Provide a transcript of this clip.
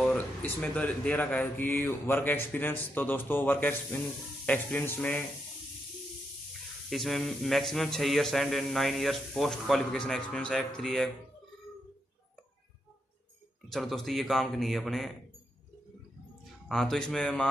और इसमें तो दे रखा है कि वर्क एक्सपीरियंस, तो दोस्तों वर्क एक्सपीरियंस में इसमें maximum 6 years and 9 years post qualification experience F3 F। चलो दोस्तों ये काम की नहीं है अपने। हाँ तो इसमें।